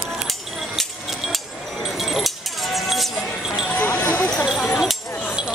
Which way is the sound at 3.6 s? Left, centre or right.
Centre.